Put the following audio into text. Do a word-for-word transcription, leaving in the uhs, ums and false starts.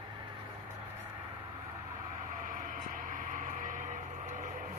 (no speech)